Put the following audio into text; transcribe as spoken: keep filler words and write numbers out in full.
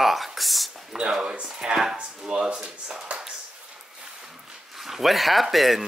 Socks. No, it's hats, gloves, and socks. What happened?